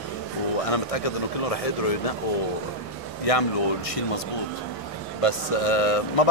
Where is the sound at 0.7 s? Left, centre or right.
Left.